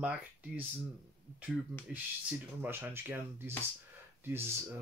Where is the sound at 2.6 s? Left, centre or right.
Right.